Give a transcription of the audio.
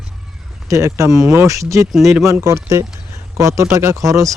একটা মসজিদ নির্মাণ করতে কত টাকা খরচ।